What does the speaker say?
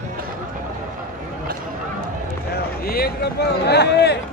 एक नंबर।